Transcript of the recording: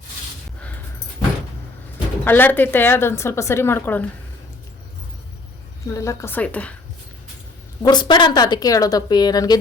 ಅಲ್ಲಾಡ್ತೈತೆ, ಅದೊಂದು ಸ್ವಲ್ಪ ಸರಿ ಮಾಡ್ಕೊಳ್ಳೋಣ. ಅಲ್ಲೆಲ್ಲ ಕಸ ಐತೆ, ಗುಡ್ಸ್ಬೇಡ ಅಂತ ಅದಕ್ಕೆ ಹೇಳೋದಪ್ಪಿ ನನಗೆ.